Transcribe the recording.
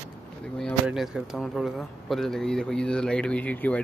देखो यहाँ ब्राइटनेस करता हूँ थोड़ा सा, पता चलेगा। ये देखो, ये लाइट भी की वाइट।